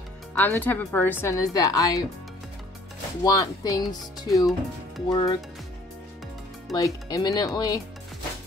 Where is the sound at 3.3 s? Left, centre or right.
Centre.